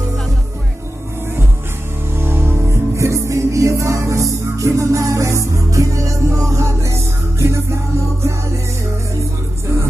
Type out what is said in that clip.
Could this thing be a virus? Can I my rest? Can I love more heartless? Can I fly more cloudless?